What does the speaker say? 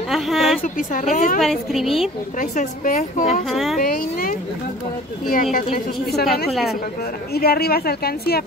Ajá. Trae su pizarrón. Este es para escribir. Trae su espejo, su peine. Y acá trae sus pizarrones y su calculadora. Y de arriba es alcancía.